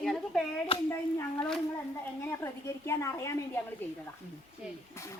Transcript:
നിങ്ങൾക്ക് പേടിയുണ്ടോ? ഞങ്ങളോട് നിങ്ങൾ എന്താ എങ്ങനെയാ പ്രതികരിക്കാൻ അറിയാൻ വേണ്ടി ഞങ്ങൾ ചെയ്തതാ.